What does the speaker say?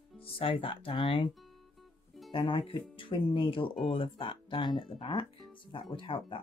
Sew that down. Then I could twin needle all of that down at the back, so that would help that.